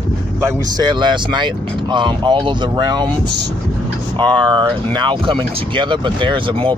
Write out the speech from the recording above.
Like we said last night, all of the realms are now coming together, but there's a more